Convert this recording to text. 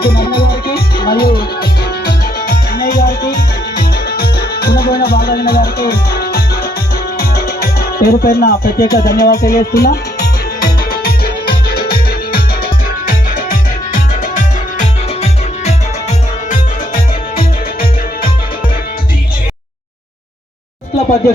నాన్న గారికి మరియు వినయ్ గారికి, కునబోయిన బాలరాజన్న గారికి పేరు పేరున ప్రత్యేక ధన్యవాదాలు తెలియజేస్తున్నా. క్లబ్ అధ్యక్షుడు.